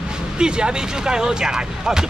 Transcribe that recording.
你一下米酒盖好食来，啊，这。